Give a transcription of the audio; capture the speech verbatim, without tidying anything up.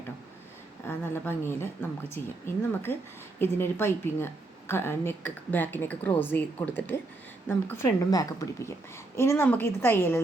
കേട്ടോ. നല്ല ഭംഗിയിൽ നമുക്ക് ചെയ്യാം. ഇനി നമുക്ക് ഇതിനൊരു piping neck back neck cross ചെയ്ത് കൊടുത്തിട്ട് നമുക്ക് ഫ്രണ്ടും ബാക്കും പിടിപ്പിക്കാം. ഇനി നമുക്കിത് തയ്യൽ.